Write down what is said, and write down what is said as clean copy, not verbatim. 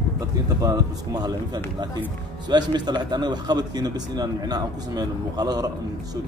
Dadka inta badan dadka iskuma hadleen, ma fahanteen? Laakiin su-aasha meesha laxigta, annaga waxqabadkiina bas inaan micnaha aan ku sameyno muuqaalada hore aan soo.